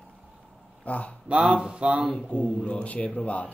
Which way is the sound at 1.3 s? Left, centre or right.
Right.